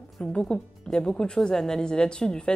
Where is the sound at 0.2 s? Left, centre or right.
Centre.